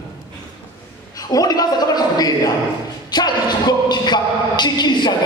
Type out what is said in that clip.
Ubundi bazaga baja kugenda, cya gicuko kikishaga.